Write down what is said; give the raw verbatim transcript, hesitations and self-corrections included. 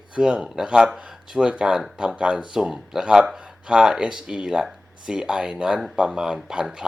เครื่องนะครับ ช่วยการทำการสุ่มนะครับ ค่า HE และ CI นั้นประมาณพันครั้ง